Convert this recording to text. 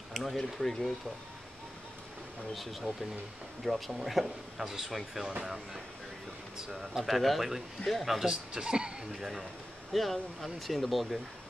I know I hit it pretty good, but I was just hoping he dropped somewhere else. How's the swing feeling now? It's back After that? Completely? Yeah. No, just in general. Yeah, I've been seeing the ball good.